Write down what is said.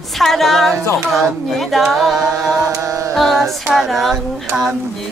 사랑합니다. 사랑합니다.